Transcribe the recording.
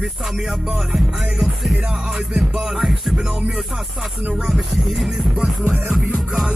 Bitch saw me, I bought it. I ain't gon' say it, I always been ballin'. I ain't trippin' on meals, hot sauce in the ramen, she hitting this bus, whatever you call it.